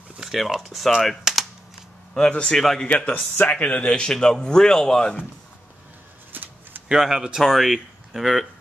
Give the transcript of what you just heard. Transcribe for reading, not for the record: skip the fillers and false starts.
Put this game off to the side. I'll have to see if I can get the second edition, the real one. Here I have Atari.